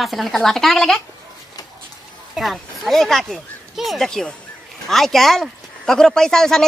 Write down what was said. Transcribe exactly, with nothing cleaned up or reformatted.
से कलुआ त कहाँ गेलै गे? अरे काकी देखियो, आइ काल्हि ककरो पैसा वैसा।